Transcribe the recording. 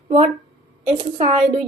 What exercise do